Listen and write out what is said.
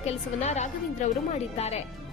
ಕೆಲಸವನ್ನ ರಾಘವೇಂದ್ರ ಅವರು ಮಾಡಿದ್ದಾರೆ.